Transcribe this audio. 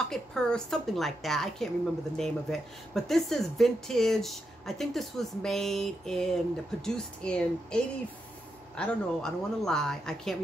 Pocket purse, something like that. I can't remember the name of it. But this is vintage. I think this was produced in 80, I don't know, I don't want to lie. I can't